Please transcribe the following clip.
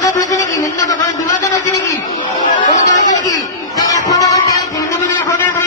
হয়েছে নাকি? হিন্দু বিভাজন হয়েছে নাকি? কোনো হয়েছে নাকি? 100 টাকা। হিন্দু 100 টাকা।